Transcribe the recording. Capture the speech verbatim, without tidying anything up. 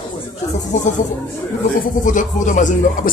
Faut, faut, faut, faut, faut, faut, faut, faut, faut, faut, faut,